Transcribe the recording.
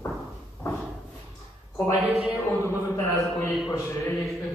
خب اگه که O2 بزرگتر از O1 باشه، یک به.